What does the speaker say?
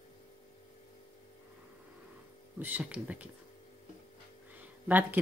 بالشكل ده كده. بعد كده.